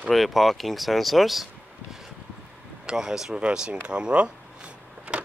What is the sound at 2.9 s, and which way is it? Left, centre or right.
Speech, centre.